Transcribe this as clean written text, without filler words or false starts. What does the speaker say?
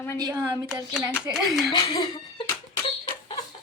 Mani. Iya, mitar ke nang se.